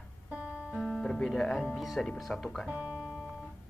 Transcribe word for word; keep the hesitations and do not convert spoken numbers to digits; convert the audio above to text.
Perbedaan bisa dipersatukan.